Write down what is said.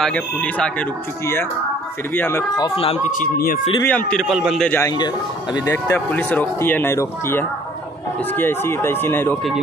आगे पुलिस आके रुक चुकी है, फिर भी हमें खौफ नाम की चीज़ नहीं है, फिर भी हम तिरपल बंदे जाएंगे। अभी देखते हैं पुलिस रोकती है नहीं रोकती है, इसकी ऐसी तैसी नहीं रोकेगी।